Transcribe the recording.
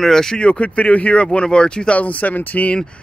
I'm going to show you a quick video here of one of our 2017